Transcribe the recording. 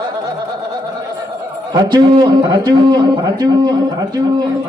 સાચું, સાચું, સાચું, સાચું.